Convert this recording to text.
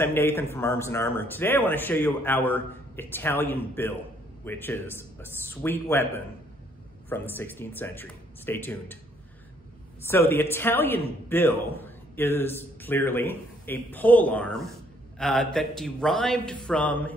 I'm Nathan from Arms and Armor. Today I want to show you our Italian bill, which is a sweet weapon from the 16th century. Stay tuned. So the Italian bill is clearly a polearm that derived from